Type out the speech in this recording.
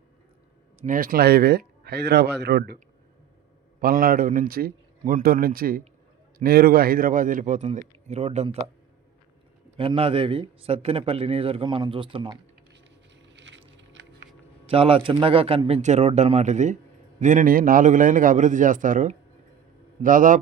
National highway Hyderabad road Palnadu నుంచి, గుంటూరు నుంచి నేరుగా హైదరాబాద్ వెళ్ళిపోతుంది ఈ రోడ్డు అంతా. వెన్నాదేవి సత్తెనపల్లి నియోజకవర్గం మనం చూస్తున్నాం. చాలా చిన్నగా కనిపించే రోడ్డు అనమాట ఇది. దీనిని 4 లైన్లుగా అభివృద్ధి చేస్తారు. దాదాపు.